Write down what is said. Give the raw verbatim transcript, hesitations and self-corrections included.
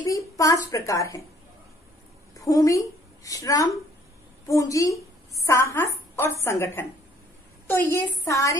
भी पांच प्रकार हैं: भूमि, श्रम, पूंजी, साहस और संगठन। तो ये सारे।